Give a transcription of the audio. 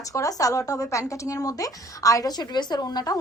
করা, সালোয়ারটা হবে প্যান্ট কাটিং এর মধ্যে। আর এটা হচ্ছে ড্রেসের ওড়নাটা।